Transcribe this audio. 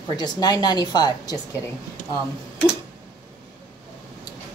For just $9.95. Just kidding.